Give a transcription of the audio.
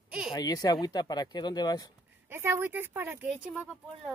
Ajá, ¿y ese agüita para qué? ¿Dónde va eso? Esa agüita es para que eche más vapor.